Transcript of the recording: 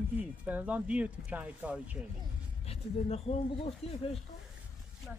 دید. به نظرم دیر تو چند کاری کردی. تو نخورم بگفتی فرشته؟